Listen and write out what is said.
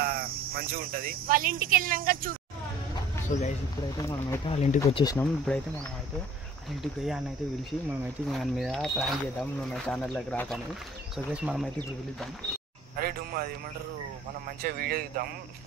మంచిగా ఉంటుంది. వాళ్ళ ఇంటికి వెళ్ళినాక సో గైస్, ఇప్పుడైతే మనమైతే వాళ్ళ ఇంటికి వచ్చేసినాం. ఇప్పుడైతే మనం అయితే వాళ్ళ ఇంటికి పోయి ఆయన అయితే పిలిచి మనమైతే దాని మీద ప్లాన్ చేద్దాం, నువ్వు నా ఛానల్లోకి రాకని. సో గైస్, మనమైతే ఇప్పుడు పిలుద్దాం. అరే డుమ్మ, అది ఏమంటారు, మనం మంచిగా వీడియో తీద్దాం.